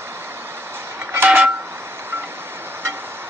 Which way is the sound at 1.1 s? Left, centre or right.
Right.